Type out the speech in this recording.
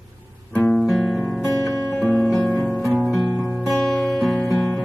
(no speech)